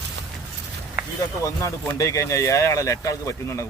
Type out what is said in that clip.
ഇതൊക്കെ ഒന്നാണ്ട് കൊണ്ടുപോയി കഴിഞ്ഞാൽ ഏഴാളല്ല എട്ടാൾക്ക് പറ്റുന്നുണ്ടെങ്കിൽ.